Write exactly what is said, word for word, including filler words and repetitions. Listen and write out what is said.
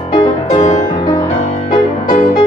(no speech)